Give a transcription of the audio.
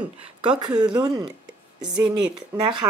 ก็คือรุ่น Zenith นะคะ